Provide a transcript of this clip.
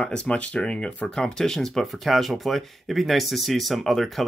Not as much during for competitions, but for casual play, it'd be nice to see some other color.